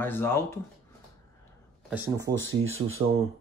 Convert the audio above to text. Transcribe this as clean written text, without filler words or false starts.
Mais alto. Mas se não fosse isso, são